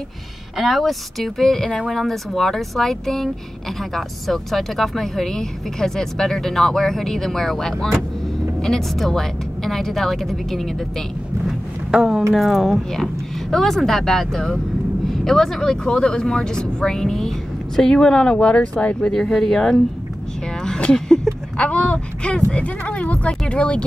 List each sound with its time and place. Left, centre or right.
0.6 s speech: centre
11.9 s speech: centre
12.4 s speech: centre; by 19.1 s left
19.3 s speech: centre
20.6 s a sound: centre
21.5 s speech: left